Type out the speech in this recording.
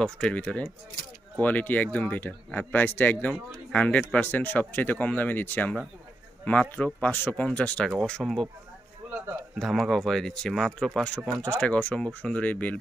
সফটের ভিতরে কোয়ালিটি একদম বেটার, আর প্রাইসটা একদম 100% সবচেয়ে কম দামে দিচ্ছি আমরা, মাত্র 550 টাকা। অসম্ভব ধামাকা অফারে দিচ্ছি, মাত্র 550 টাকা। অসম্ভব সুন্দর এই বেল।